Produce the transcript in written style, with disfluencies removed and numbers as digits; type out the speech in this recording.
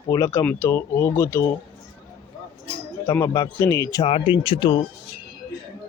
పులకంతో ఊగుతూ తమ భక్తిని చాటించుతూ.